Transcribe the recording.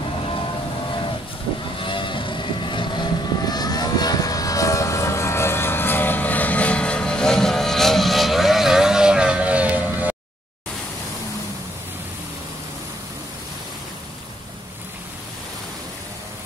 (no speech)